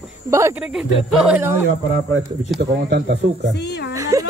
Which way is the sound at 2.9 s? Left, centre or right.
Right.